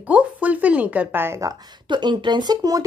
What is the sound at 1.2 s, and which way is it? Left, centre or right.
Speech, right.